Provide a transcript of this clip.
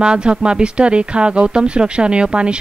Jhakma Bista, Rekha Gautam, Suraksha Neupane.